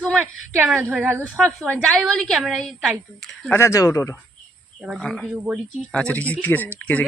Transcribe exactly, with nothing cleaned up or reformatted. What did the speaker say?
সময় ক্যামেরা ধরে থাকবে সব সময়, যাই বলি ক্যামেরায় তাই তো। আচ্ছা আচ্ছা, ওটো ওটো। এবার যদি কিছু বলি কি? আচ্ছা, ঠিক ঠিক আছে ঠিক আছে।